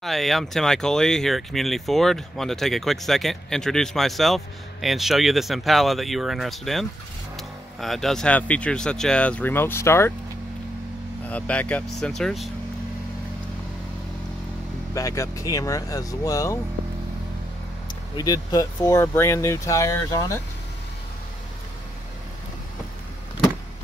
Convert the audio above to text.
Hi, I'm Tim Ikoli here at Community Ford. Wanted to take a quick second, introduce myself, and show you this Impala that you were interested in. It does have features such as remote start, backup sensors, backup camera as well. We did put 4 brand new tires on it.